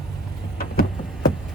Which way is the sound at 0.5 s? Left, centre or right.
Left.